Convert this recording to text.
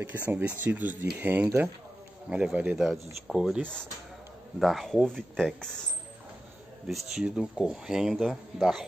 Aqui são vestidos de renda, olha a variedade de cores, da Rovitex. Vestido com renda da